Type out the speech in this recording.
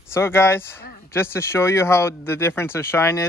So guys, just to show you how the difference of shine